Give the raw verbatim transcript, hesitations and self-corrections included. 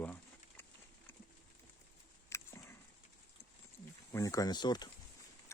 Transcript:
Унікальний сорт.